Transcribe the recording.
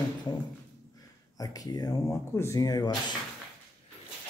Então, aqui é uma cozinha, eu acho.